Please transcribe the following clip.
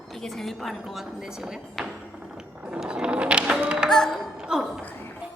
이게 제일 빠를 것 같은데, 지호야? 어.